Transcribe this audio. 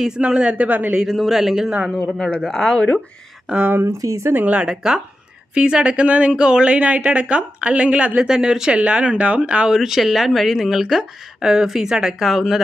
Fees നമ്മൾ നേരത്തെ പറഞ്ഞില്ലേ 200 അല്ലെങ്കിൽ 400 എന്നുള്ളത്, ആ ഒരു ഫീസ് നിങ്ങൾ അടക്കുക. ഫീസ് അടക്കുന്നത് നിങ്ങൾക്ക് ഓൺലൈനായിട്ട് അടക്കാം, അല്ലെങ്കിൽ അതിൽ തന്നെ ഒരു ചെല്ലാനുണ്ടാവും. ആ ഒരു ചെല്ലാൻ വഴി നിങ്ങൾക്ക് ഫീസ് അടക്കാവുന്നതാണ്.